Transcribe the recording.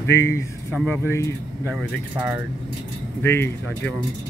These, some of these that was expired. These, I give them.